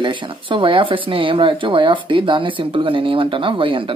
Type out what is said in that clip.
Relation. So y of s ని ఏం రాయొచ్చు? Why of tea. దాన్ని సింపుల్ గా నేను ఏమంటానా? వై అంటాను.